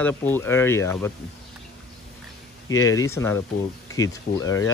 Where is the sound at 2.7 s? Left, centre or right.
Centre.